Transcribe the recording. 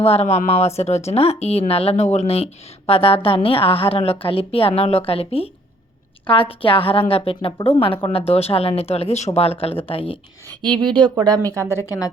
శనివారం అమావాస్య రోజున ఈ నల్ల నువ్వుల్ని పదార్థాన్ని ఆహారంలో కలిపి, అన్నంలో కలిపి కాకికి ఆహారంగా పెట్టినప్పుడు మనకున్న దోషాలన్నీ తొలగి శుభాలు కలుగుతాయి. ఈ వీడియో కూడా మీకు అందరికీ.